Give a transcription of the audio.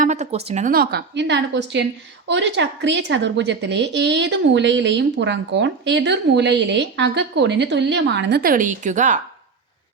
രണ്ടാമത്തെ ക്വസ്റ്റ്യൻ എന്ന് നോക്കാം. എന്താണ് ക്വസ്റ്റ്യൻ? ഒരു ചക്രീയ ചതുർഭുജത്തിലെ ഏത് മൂലയിലെയും പുറംകോൺ എതിർ മൂലയിലെ അകക്കോണിന് തുല്യമാണെന്ന് തെളിയിക്കുക.